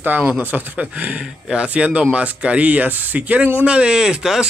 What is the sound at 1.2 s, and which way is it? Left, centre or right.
A man's voice, centre.